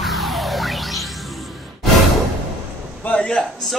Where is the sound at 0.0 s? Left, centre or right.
Centre.